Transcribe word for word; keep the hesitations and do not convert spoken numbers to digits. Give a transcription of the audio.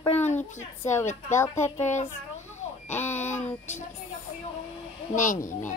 Pepperoni pizza with bell peppers and cheese. Many, many.